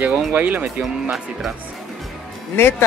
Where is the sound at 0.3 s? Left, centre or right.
Right.